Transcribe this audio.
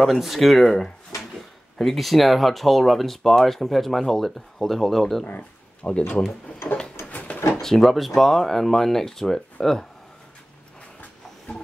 Robin's scooter. Have you seen how tall Robin's bar is compared to mine? Hold it. Hold it, hold it, hold it. All right. I'll get this one. See Robin's bar and mine next to it. Ugh.